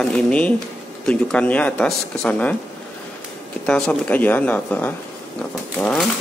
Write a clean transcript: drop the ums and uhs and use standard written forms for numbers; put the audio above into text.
Ini tunjukannya atas ke sana. Kita sobek aja, nggak apa-apa.